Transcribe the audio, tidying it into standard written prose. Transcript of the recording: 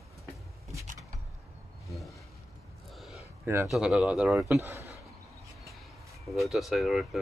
Yeah, it doesn't look like they're open. Although it does say they're open.